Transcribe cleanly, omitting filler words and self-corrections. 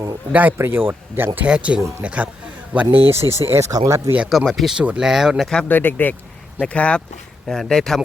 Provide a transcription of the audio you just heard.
ได้ประโยชน์อย่างแท้จริงนะครับ วันนี้ CCS ของลัตเวียก็มาพิสูจน์แล้วนะครับ โดยเด็กๆนะครับได้ทำ